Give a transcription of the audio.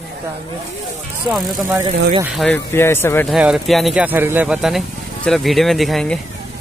सो हम लोग का मार्केट हो गया। अभी पिया ऐसा बैठा है और पिया ने क्या खरीद लिया पता नहीं, चलो वीडियो में दिखाएंगे।